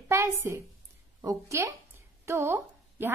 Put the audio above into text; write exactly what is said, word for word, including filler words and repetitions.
पैसे। ओके, तो यहाँ।